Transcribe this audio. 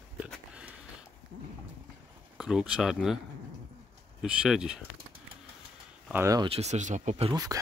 Kruk czarny już siedzi. Ale ojciec też złapał perłówkę.